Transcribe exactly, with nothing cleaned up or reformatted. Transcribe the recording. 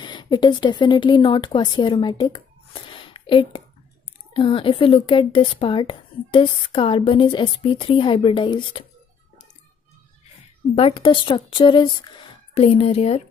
It is definitely not quasi-aromatic. It, uh, if you look at this part, this carbon is S P three hybridized, but the structure is planar here.